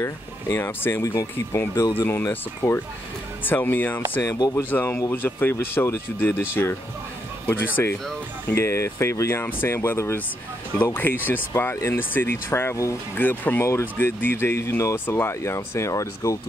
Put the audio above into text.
You know what I'm saying? We gonna keep on building on that support. Tell me, you know what I'm saying, what was your favorite show that you did this year? What'd you say? Show? Yeah, favorite, you know what I'm saying, whether it's location, spot in the city, travel, good promoters, good DJs, you know it's a lot, you know what I'm saying, artists go through.